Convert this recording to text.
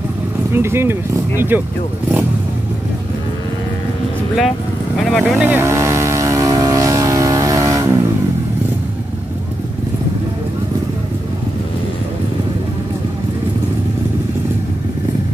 Ini di sini, Mas. Hijau. Sebelah mana Madonna ya?